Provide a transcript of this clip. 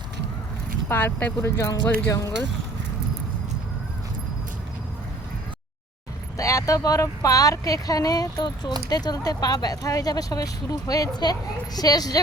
পার্কটায় পুরো জঙ্গল জঙ্গল। তো এত বড় পার্ক এখানে, তো চলতে চলতে পা ব্যথা হয়ে যাবে। সবে শুরু হয়েছে, শেষ।